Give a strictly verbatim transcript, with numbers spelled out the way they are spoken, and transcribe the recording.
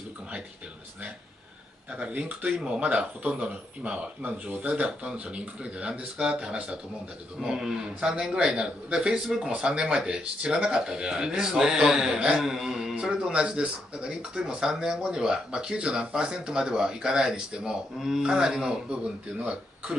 も入ってきてるんですね。だから LinkedIn もまだほとんどの今は今の状態ではほとんどの人 LinkedIn って何ですかって話だと思うんだけども、うんさんねんぐらいになると、で Facebook もさんねんまえって知らなかったじゃないですか、ですね。ほとんどね。うんうんうん。それと同じです。だから LinkedIn もさんねんごには、まあ、きゅうじゅう何パーセントまではいかないにしても、うんかなりの部分っていうのが来る。